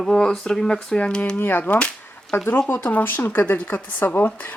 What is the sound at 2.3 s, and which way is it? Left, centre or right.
Speech, left.